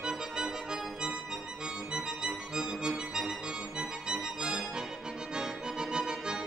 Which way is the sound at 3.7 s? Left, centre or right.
Centre.